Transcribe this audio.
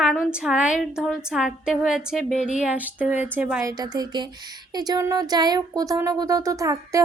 কারণ ছাড়াই ধরো ছাড়তে হয়েছে, বেরিয়ে আসতে হয়েছে বাড়িটা থেকে। এই জন্য যাই হোক, কোথাও না কোথাও তো থাকতে।